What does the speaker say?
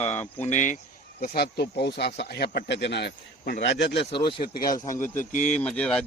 पुणे तसाच तो पाऊस असा ह्या पट्ट्यात येणार आहे. पण राज्यातल्या सर्व शेतकऱ्याला सांगतो की म्हणजे राज्य.